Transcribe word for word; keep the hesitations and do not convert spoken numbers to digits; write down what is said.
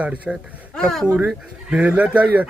धाडशा आहेत. त्या पोरी भेल्या त्या.